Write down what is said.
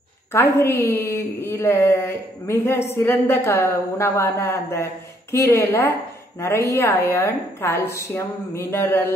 காய்கறியில் மிக சிறந்த உணவான அந்த கீரையில் நிறைய iron, calcium, mineral.